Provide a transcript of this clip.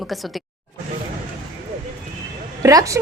ಸುದ್ದಿ. ರಕ್ಷಣಾ.